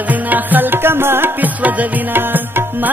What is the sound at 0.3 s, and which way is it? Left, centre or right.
Music, right.